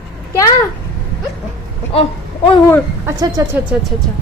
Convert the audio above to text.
क्या? ओह ओए, अच्छा अच्छा अच्छा अच्छा अच्छा अच्छा।